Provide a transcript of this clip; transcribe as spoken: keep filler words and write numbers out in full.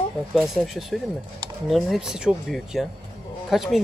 Bak ben sana bir şey söyleyeyim mi? Bunların hepsi çok büyük ya. Kaç